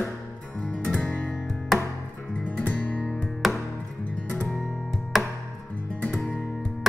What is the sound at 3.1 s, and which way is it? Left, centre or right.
Music, centre.